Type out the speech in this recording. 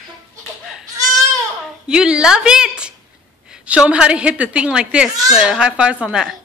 You love it? Show them how to hit the thing like this. High fives on that.